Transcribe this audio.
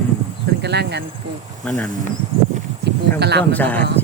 เพิ่นกำลังงานปลูก มันนั่น สิปลูกกะหล่ำ ทำความสะอาด